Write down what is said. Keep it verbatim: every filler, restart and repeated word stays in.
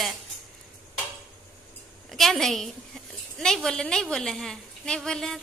क्या नहीं नहीं बोले, नहीं बोले हैं, नहीं बोले हैं।